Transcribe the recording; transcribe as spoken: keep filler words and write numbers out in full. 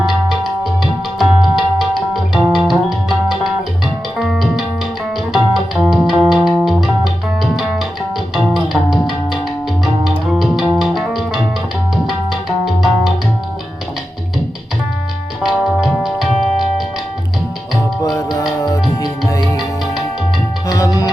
అపరాధినై.